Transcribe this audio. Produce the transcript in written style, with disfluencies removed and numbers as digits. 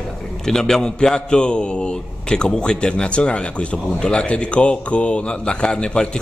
Quindi abbiamo un piatto che è comunque internazionale a questo punto, latte di cocco, la carne particolare.